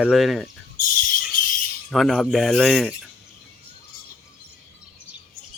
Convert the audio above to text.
ดเลยเนี่ย นอนอาบแดดเลยเนี่ย